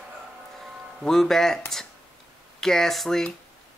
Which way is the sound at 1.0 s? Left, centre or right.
Centre.